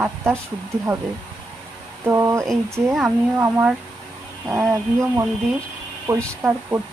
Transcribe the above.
আত্মার শুদ্ধি হবে। তো এই যে আমিও আমার গৃহ মন্দির পরিষ্কার।